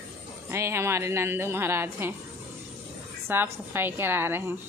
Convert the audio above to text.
ये हमारे नंदू महाराज हैं, साफ सफाई करा रहे हैं।